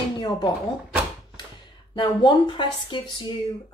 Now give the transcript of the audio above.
In your bottle. Now one press gives you